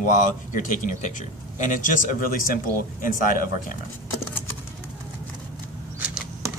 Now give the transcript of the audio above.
While you're taking your picture. And it's just a really simple inside of our camera.